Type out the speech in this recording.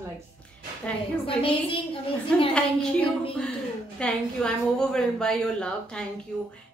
Thank you, Amazing, amazing. Thank you. Thank you. I'm overwhelmed by your love. Thank you.